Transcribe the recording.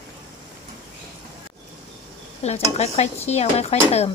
เราจะค่อยๆเคี่ยวค่อยๆเติม